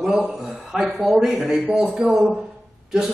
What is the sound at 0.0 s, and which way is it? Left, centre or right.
Speech, centre.